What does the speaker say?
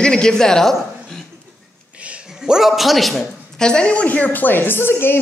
You're going to give that up? What about punishment? Has anyone here played? This is a game.